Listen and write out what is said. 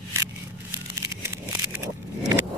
(no speech)